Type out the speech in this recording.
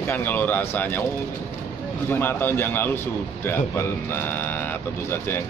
Kan kalau rasanya, oh, 5 tahun yang lalu sudah pernah, tentu saja yang.